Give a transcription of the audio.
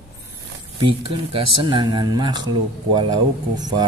Pikeun kasenangan makhluk walau kufar.